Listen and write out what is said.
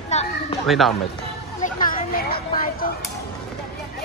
លេខ10មិន លេខ10លេខ10បាយទៅ។